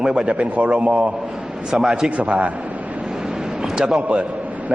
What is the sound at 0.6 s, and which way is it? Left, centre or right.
Speech, right.